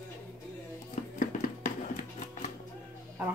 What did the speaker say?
I don't